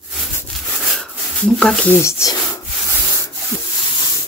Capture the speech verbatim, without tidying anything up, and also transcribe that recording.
Ну, как есть.